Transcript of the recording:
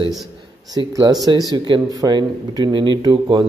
Size. See, class size you can find between any two.